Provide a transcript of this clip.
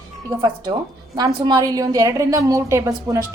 ಈಗ ಫಸ್ಟು ನಾನು ಸುಮಾರು ಇಲ್ಲಿ ಒಂದು 2ರಿಂದ 3 ಟೇಬಲ್ ಸ್ಪೂನಷ್ಟು.